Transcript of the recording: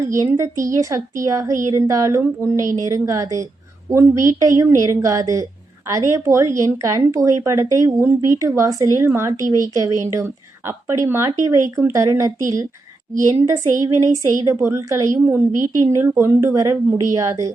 எந்த தீய சக்தியாக இருந்தாலும் உன்னை நெருங்காது, உன் வீட்டையும் நெருங்காது. அதேபோல் என் கண் புகைப்படத்தை உன் வீட்டு வாசலில் மாட்டி வைக்க வேண்டும். அப்படி மாட்டி வைக்கும் தருணத்தில் எந்த செய்வினை செய்த பொருட்களையும் உன் வீட்டினுள் கொண்டு வர முடியாது.